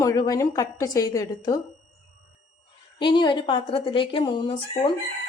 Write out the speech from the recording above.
മുഴുവനും കട്ട് ചെയ്തെടുത്തു. ഇനി ഒരു പാത്രത്തിലേക്ക് 3 സ്പൂൺ.